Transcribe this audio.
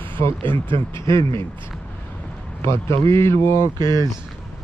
For entertainment. But the real work is.